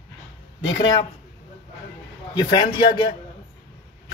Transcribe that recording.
देख रहे हैं आप, ये फ़ैन दिया गया।